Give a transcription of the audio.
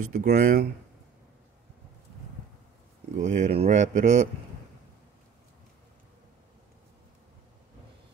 The ground. Go ahead and wrap it up.